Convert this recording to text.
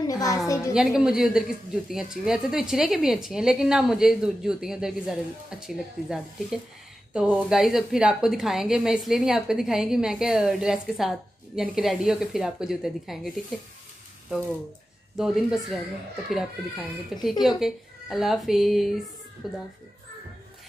हाँ, यानी कि मुझे उधर की जूतियाँ अच्छी, वैसे तो इछरे की भी अच्छी हैं, लेकिन ना मुझे जूतियाँ उधर की ज़्यादा अच्छी लगती ज़्यादा, ठीक है। तो गाइज़ अब फिर आपको दिखाएंगे, मैं इसलिए नहीं आपको दिखाएंगी, मैं क्या ड्रेस के साथ यानी कि रेडी होकर फिर आपको जूते दिखाएंगे, ठीक है। तो 2 दिन बस रह गए तो फिर आपको दिखाएंगे, तो ठीक है, ओके, अल्लाह हाफिज़, खुदा हाफिज़।